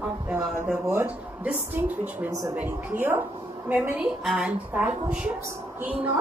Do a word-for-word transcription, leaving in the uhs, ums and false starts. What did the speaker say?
Of uh, the word distinct, which means a very clear memory, and cargo ships, keen on.